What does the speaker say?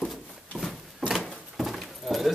This